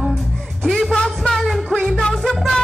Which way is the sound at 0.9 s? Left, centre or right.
Centre.